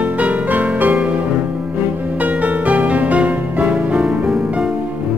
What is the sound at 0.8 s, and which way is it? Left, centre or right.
Music, centre.